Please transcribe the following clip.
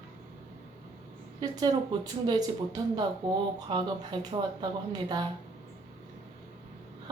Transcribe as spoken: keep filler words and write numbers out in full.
실제로 보충되지 못한다고 과학은 밝혀왔다고 합니다.